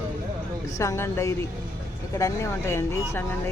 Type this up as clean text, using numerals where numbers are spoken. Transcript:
సంగం dairy. ఇక్కడ అన్నీ ఉంటాయండి. సంగం.